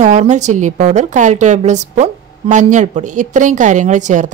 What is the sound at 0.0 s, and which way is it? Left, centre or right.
A woman's voice, right.